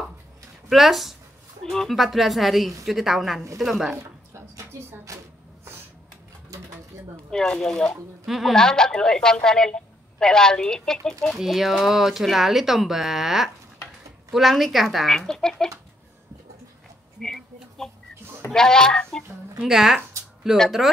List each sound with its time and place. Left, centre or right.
0.7 s speech: centre
4.3 s a sound: right
7.2 s a woman's voice: centre
8.3 s speech: centre
8.5 s a woman's voice: centre
11.3 s speech: centre
17.2 s speech: centre
18.5 s a woman's voice: centre
19.6 s speech: centre